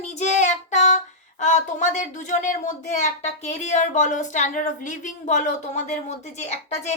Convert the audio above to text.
নিজে একটা তোমাদের দুজনের মধ্যে একটা কেরিয়ার বলো, standard of living বলো, তোমাদের মধ্যে যে একটা যে।